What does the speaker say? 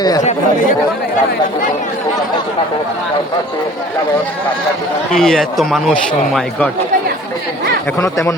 কি এত মানুষ, ও মাই গড! এখনো তেমন।